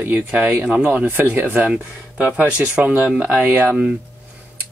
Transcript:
And I'm not an affiliate of them, but I purchased from them a